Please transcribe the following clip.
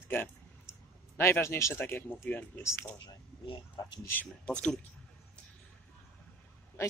Najważniejsze, tak jak mówiłem, jest to, że nie trafiliśmy powtórki. No i